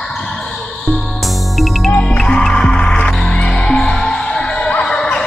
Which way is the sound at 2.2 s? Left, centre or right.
Centre.